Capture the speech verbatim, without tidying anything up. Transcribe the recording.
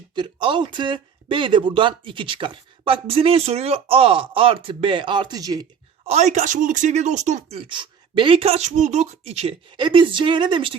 Altı. B de buradan iki çıkar. Bak bize neyi soruyor? A artı B artı C. A'yı kaç bulduk sevgili dostum? üç. B'yi kaç bulduk? iki. E biz C'ye ne demiştik?